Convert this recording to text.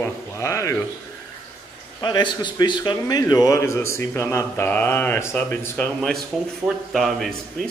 Aquário, parece que os peixes ficaram melhores assim para nadar, sabe? Eles ficaram mais confortáveis.